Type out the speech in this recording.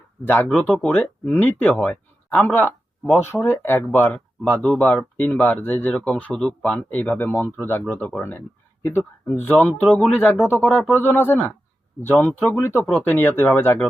জাগ্রত করে নিতে হয়। আমরা বছরে একবার বা দুবার তিনবার যে যেরকম সুযোগ পান এইভাবে মন্ত্র জাগ্রত করে নেন, কিন্তু যন্ত্রগুলি জাগ্রত করার প্রয়োজন আছে না? যন্ত্রগুলি তো প্রতিনিয়ত এভাবে জাগ্রত।